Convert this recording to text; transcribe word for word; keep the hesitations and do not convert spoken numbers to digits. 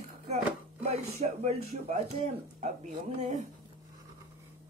Большая, большеватая, объемная.